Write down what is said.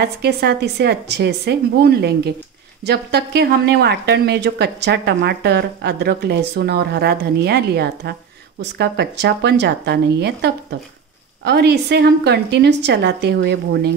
प्याज के साथ इसे अच्छे से भून लेंगे जब तक कि हमने वाटन में जो कच्चा टमाटर, अदरक, लहसुन और हरा धनिया लिया था उसका कच्चापन जाता नहीं है तब तक। और इसे हम कंटिन्यूस चलाते हुए भूनेंगे।